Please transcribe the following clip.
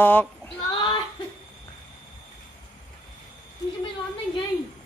อก ร้อน มันจะไม่ร้อนได้ไง